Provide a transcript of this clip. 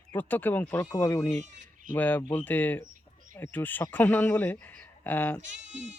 প্রত্যক্ষ এবং পরোক্ষভাবে উনি বলতে একটু সক্ষম নন বলে।